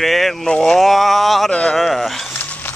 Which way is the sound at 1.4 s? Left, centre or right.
Left.